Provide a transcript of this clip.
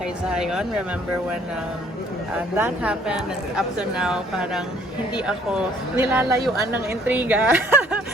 Kay Zion, remember when that happened and up to now, parang hindi ako nilalayuan ng intriga.